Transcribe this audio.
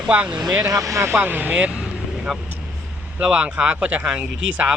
กว้าง 1 เมตรนะครับ หน้ากว้าง 1 เมตรนะครับ ระหว่างขาก็จะห่างอยู่ที่